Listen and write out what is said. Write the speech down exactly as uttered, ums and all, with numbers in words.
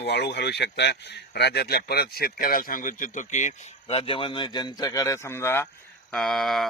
वाळू घालू शकता. राज्यातल्या परत शेतकऱ्याला सांगू इच्छितो की राज्यामध्ये ज्यांच्याकडे समजा.